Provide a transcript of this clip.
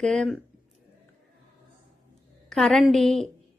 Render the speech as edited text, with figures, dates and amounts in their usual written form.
கரண்டி.